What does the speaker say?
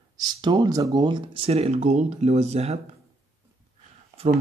Stole the gold، سرق ال gold اللي هو الذهب، from.